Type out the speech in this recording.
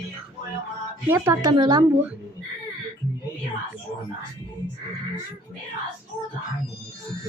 Niye patlamıyor lan bu?